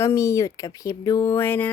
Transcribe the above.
ก็มีหยุดกระพริบด้วยนะ